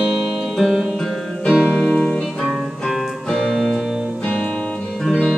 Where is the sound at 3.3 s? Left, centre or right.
Centre.